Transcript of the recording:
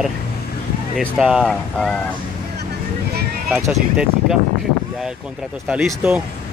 Esta cancha sintética, ya el contrato está listo.